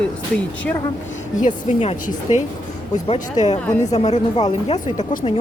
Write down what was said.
Стоїть черга, є свинячий стейк. Ось бачите, вони замаринували м'ясо і також на ньому.